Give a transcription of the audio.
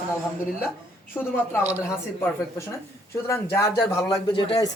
আলহামদুলিল্লাহ, শুধুমাত্র আমাদের হাসিব পারফেক্ট ফ্যাশনে। সুতরাং যার যার ভালো লাগবে যেটা।